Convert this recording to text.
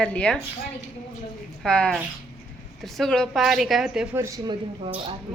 आली हा. हा, तर सगळं पाणी काय होतंय फरशीमध्ये.